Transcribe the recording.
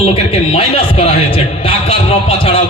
লোকেরকে minus করা হয়েছে, টাকার রপা ছাড়াও।